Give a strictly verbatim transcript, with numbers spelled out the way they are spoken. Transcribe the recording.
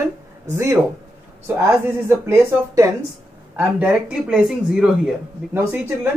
zero. So as this is the place of tens, I am directly placing zero here. Now see children,